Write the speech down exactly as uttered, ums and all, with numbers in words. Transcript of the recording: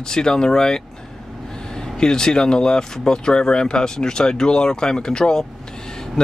Seat on the right, heated seat on the left for both driver and passenger side, dual auto climate control.